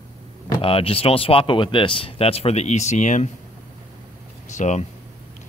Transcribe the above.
Just don't swap it with this. That's for the ECM. So.